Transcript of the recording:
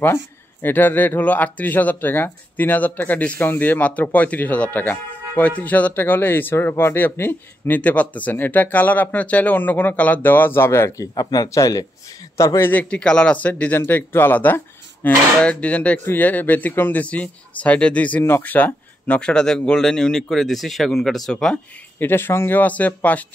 এটার রেট হলো 38,000 টাকা, 3,000 টাকা ডিসকাউন্ট দিয়ে মাত্র 35,000 টাকা। 35,000 টাকা হলে এই সোফাটি আপনি নিতে পারতেছেন। এটা কালার আপনার চাইলে অন্য কোনো কালার দেওয়া যাবে আর কি, আপনার চাইলে। তারপর এই যে একটি কালার আছে, ডিজাইনটা একটু আলাদা, ডিজাইনটা একটু ব্যতিক্রম দিছি, সাইডে দিয়েছি নকশা, নকশাটাতে গোল্ডেন ইউনিক করে দিছি, সেগুন কাঠের সোফা। এটার সঙ্গেও আছে 5টি।